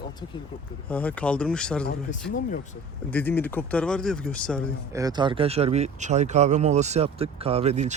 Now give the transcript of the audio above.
Atak helikopteri. Ha, kaldırmışlardır belki. Arkasında mı yoksa? Dediğim helikopter vardı ya gösterdiğim. Evet arkadaşlar, bir çay kahve molası yaptık. Kahve değil.